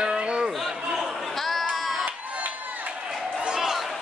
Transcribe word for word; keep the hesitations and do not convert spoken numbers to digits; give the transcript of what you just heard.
Who?